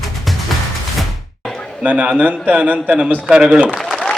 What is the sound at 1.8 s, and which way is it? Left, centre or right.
A man's voice, right.